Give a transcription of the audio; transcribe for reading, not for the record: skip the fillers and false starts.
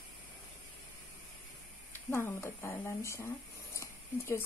Narımı da dərləmişəm. İndi.